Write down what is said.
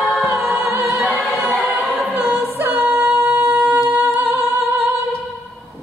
Magnificent.